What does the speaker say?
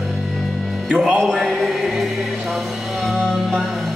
You're always on my